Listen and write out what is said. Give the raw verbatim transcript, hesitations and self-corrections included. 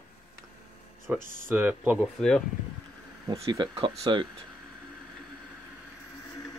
Switch the plug off there. We'll see if it cuts out.